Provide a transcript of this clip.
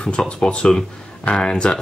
From top to bottom, and